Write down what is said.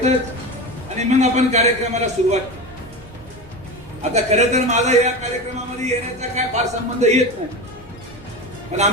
आणि मग आपण कार्यक्रमाला सुरुवात करू. आता खरं तर माझा या कार्यक्रमामध्ये येण्याचा काय फार संबंध येत नाही, पण.